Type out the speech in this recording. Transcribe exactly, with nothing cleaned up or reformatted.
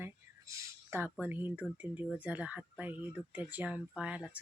तापण ही दोन तीन दिवस झाला, हातपाय ही दुखत्यात जाम, पायाला.